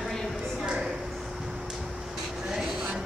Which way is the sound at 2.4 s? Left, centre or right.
Centre.